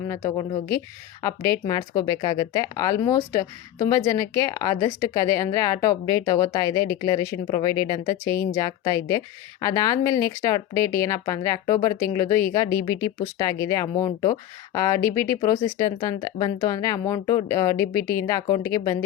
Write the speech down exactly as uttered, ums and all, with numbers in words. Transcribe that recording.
ತೊಗೊಂಡು ಹೋಗಿ update ಮಾಡಿಸ್ಕೋಬೇಕಾಗತ್ತೆ. Almost ತುಂಬ ಜನಕ್ಕೆ ಆದಷ್ಟು ಕದೆ ಅಂದರೆ ಆಟೋ ಅಪ್ಡೇಟ್ ತಗೋತಾ ಇದೆ, ಡಿಕ್ಲರೇಷನ್ ಪ್ರೊವೈಡೆಡ್ ಅಂತ ಚೇಂಜ್ ಆಗ್ತಾ ಇದೆ. ಅದಾದಮೇಲೆ ನೆಕ್ಸ್ಟ್ ಅಪ್ಡೇಟ್ ಏನಪ್ಪ ಅಂದರೆ, ಅಕ್ಟೋಬರ್ ತಿಂಗಳದು ಈಗ D B T ಪುಸ್ಟ್ ಆಗಿದೆ amount. D B T processed ಅಂತ ಬಂತು ಅಂದರೆ amount D B ಟಿಯಿಂದ ಅಕೌಂಟಿಗೆ ಬಂದು.